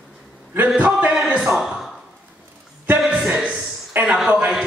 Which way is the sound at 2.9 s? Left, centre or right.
Centre.